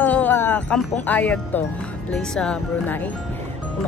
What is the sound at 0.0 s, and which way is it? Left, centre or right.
Music, centre.